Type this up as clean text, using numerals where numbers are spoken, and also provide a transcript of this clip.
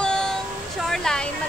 Shoreline.